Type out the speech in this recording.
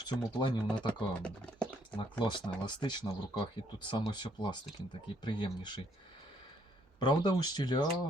В цьому плані вона така, вона класна, еластична в руках, і тут саме все пластик, він такий приємніший. Правда, у Штіля.